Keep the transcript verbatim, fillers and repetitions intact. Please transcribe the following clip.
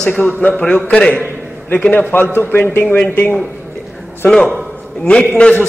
सके उतना प्रयोग करे, लेकिन ये फालतू पेंटिंग वेंटिंग, सुनो, नीटनेस।